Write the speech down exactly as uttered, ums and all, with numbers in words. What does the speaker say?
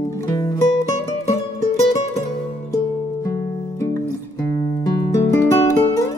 (no speech)